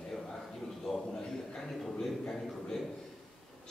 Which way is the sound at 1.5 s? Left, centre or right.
Centre.